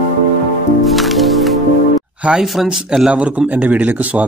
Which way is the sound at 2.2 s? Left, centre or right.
Centre.